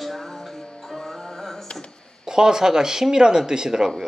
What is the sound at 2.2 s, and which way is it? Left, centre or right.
Speech, right.